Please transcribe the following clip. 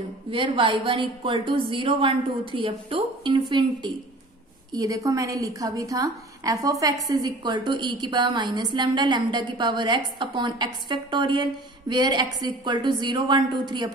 Where y1 equal to 0 1 2 3 up to infinity. ये देखो मैंने लिखा भी था, f of x is equal to e की power minus lambda, lambda की power x upon x factorial, where x equal to 0 1 2 3 up.